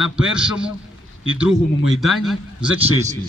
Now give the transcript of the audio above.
На першому і другому майдані за чесність.